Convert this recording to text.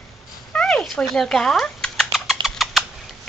Hey, sweet little guy.